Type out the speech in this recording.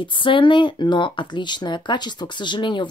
Цены, но отличное качество. К сожалению,